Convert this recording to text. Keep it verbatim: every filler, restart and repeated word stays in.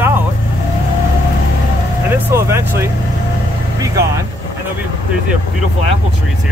Out, and this will eventually be gone, and there'll be there's the beautiful apple trees here.